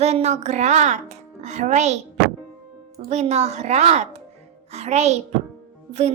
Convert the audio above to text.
Виноград, grape. Виноград, grape.